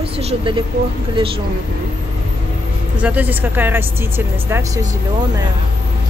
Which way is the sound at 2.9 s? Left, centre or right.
Centre.